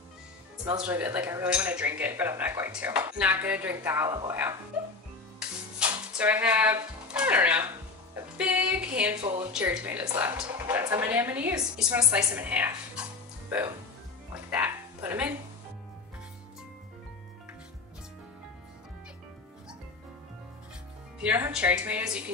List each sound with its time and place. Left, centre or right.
0.7 s speech: centre
5.4 s music: centre
9.2 s a woman's voice: centre
9.5 s speech: centre
14.5 s a sound: centre
21.2 s a woman's voice: centre